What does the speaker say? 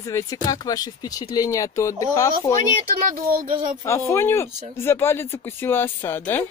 Как ваши впечатления от отдыха? Афоне это надолго запомнится. Афоню за палец укусила оса, да?